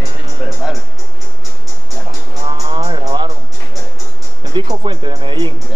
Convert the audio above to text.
Ah, grabaron. El disco Fuente de Medellín.